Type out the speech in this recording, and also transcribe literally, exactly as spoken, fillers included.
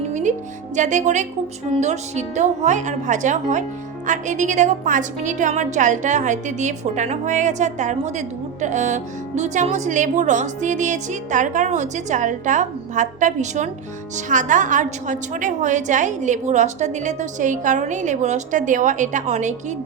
Minute, যাতে করে খুব সুন্দর সিদ্ধও হয় আর ভাজাও হয়। আর এদিকে দেখো পাঁচ মিনিট আমার চালটা হাঁড়িতে দিয়ে ফোটানো হয়ে গেছে। আর তার মধ্যে দু দু চামচ লেবুর রস দিয়ে দিয়েছি। তার কারণ হচ্ছে চালটা ভাতটা ভীষণ সাদা আর ঝরঝরে হয়ে যায় লেবু রসটা দিলে, তো সেই কারণেই লেবু রসটা দেওয়া। এটা অনেকেই।